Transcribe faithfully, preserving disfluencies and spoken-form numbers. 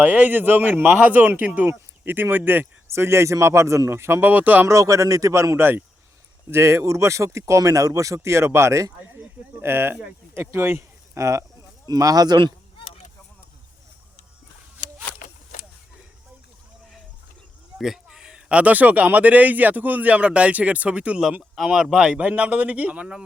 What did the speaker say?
এই যে জমির মাহাজন কিন্তু ইতিমধ্যে চলে আইছে মাপার জন্য। সম্ভবত আমরাও কয়টা নিতে পারবো ডাইল, যে উর্বর শক্তি কমে না, উর্বর শক্তি আরও বাড়ে। আহ, একটু ওই আহ, মাহাজন। আহ, দর্শক, আমাদের এই যে এতক্ষণ যে আমরা ডাইল শেখের ছবি তুললাম, আমার ভাই, ভাইয়ের নামটা জানি কি? আমার নাম।